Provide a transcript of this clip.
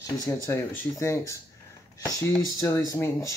She's going to tell you what she thinks. She still eats meat and